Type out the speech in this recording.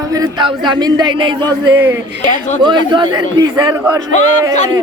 তাও জামিন দেয় নাই জজে, ওই জজের বিচার করে।